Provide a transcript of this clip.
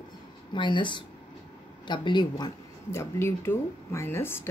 Minus W1, W2 minus.